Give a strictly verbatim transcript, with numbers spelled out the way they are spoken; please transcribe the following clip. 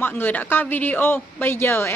Mọi người đã coi video. Bây giờ.